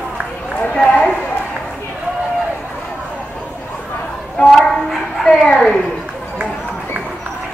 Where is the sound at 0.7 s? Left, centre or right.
Centre.